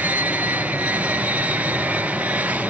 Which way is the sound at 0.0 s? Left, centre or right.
Right.